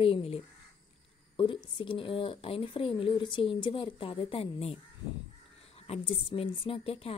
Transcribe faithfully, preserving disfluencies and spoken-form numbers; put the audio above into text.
ഫ്രെയിമിൽ ഒരു സിഗ്നി അതിന് ഫ്രെയിമിൽ ഒരു ചേഞ്ച് വരുത്താതെ തന്നെ അഡ്ജസ്റ്റ്മെൻറ്റ്സിനൊക്കെ.